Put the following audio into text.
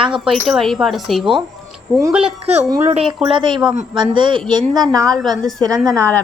நாங்கள் போயிட்டு வழிபாடு செய்வோம். உங்களுக்கு உங்களுடைய குலதெய்வம் வந்து எந்த நாள் வந்து சிறந்த நாள்?